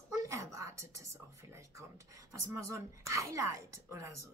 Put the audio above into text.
Unerwartetes auch vielleicht kommt. Was mal so ein Highlight oder so.